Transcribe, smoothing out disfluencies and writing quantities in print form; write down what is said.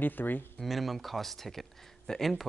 83 minimum cost ticket. The input.